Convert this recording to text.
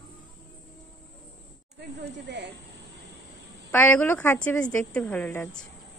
পায়রাগুলো খাচ্ছে, বেশ দেখতে ভালো লাগছে।